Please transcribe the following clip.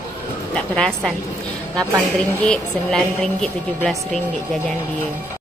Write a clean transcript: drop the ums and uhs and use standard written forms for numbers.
Tak perasan. 8 ringgit, 9 ringgit, 17 ringgit jajan dia.